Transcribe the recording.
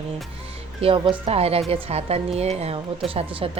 কী অবস্থা। আয়রাকে ছাতা নিয়ে ও তো সাথে সাথে।